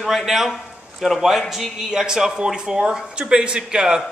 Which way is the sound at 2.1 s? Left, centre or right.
Centre.